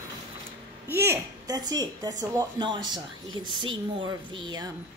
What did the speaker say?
Yeah, that's it. That's a lot nicer. You can see more of the